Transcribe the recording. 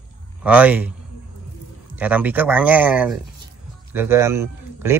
Rồi, chào tạm biệt các bạn nha. Được clip.